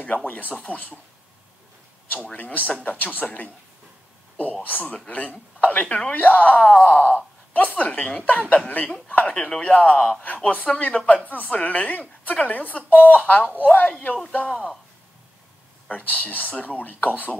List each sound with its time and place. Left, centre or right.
0.6 s speech: left
2.3 s speech: left
4.6 s speech: left
15.9 s speech: left